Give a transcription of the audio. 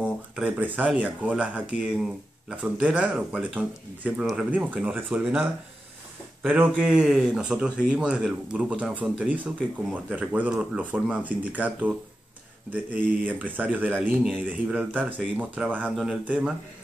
Represalia, colas aquí en la frontera, lo cual esto siempre lo repetimos, que no resuelve nada, pero que nosotros seguimos desde el grupo transfronterizo, que como te recuerdo lo forman sindicatos y empresarios de la línea y de Gibraltar, seguimos trabajando en el tema.